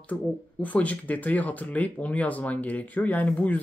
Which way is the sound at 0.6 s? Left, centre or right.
Left.